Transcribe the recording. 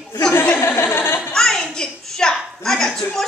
I ain't getting shot. I got too much.